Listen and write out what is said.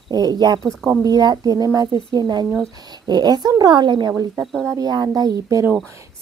Ya pues con vida, tiene más de 100 años. Es un roble, mi abuelita todavía anda ahí, pero.